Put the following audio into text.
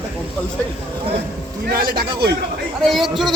Compulsory, তুই না এলে টাকা কই? আরে এর জন্য।